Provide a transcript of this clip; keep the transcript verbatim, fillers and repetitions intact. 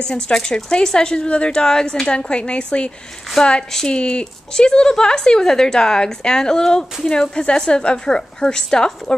In structured play sessions with other dogs and done quite nicely, but she she's a little bossy with other dogs and a little, you know, possessive of her, her stuff.